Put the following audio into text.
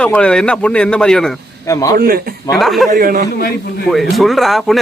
உங்களுக்கு என்ன பொண்ணு எந்த மாதிரி வேணும்? பொண்ணு மாதிரி வேணும். சொல்றா பொண்ணு.